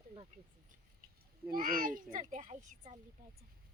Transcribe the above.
बाकीचं. चल, ते आईशी चालली काय, चल.